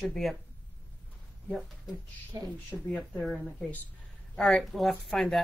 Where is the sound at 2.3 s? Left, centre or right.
Right.